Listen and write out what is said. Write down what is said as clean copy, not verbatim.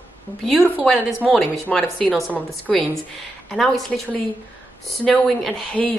Beautiful weather this morning, which you might have seen on some of the screens, and now it's literally snowing and hailing.